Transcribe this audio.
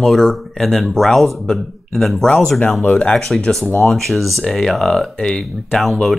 Loader and then browser download actually just launches a download.